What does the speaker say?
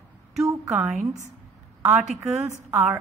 Two kinds. Articles are